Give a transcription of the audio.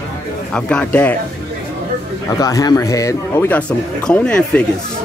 I've got that. I've got Hammerhead. Oh, we got some Conan figures.